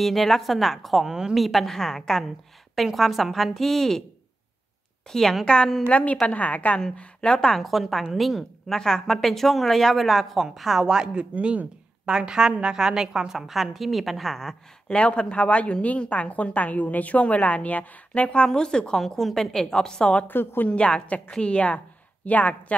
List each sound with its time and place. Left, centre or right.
0.0 s a woman's voice: centre
5.1 s a woman's voice: centre; by 6.8 s left
7.0 s a woman's voice: centre
11.3 s speech: right
12.1 s a woman's voice: centre
14.9 s a woman's voice: left
18.9 s a woman's voice: centre
20.2 s a woman's voice: left
20.6 s a woman's voice: left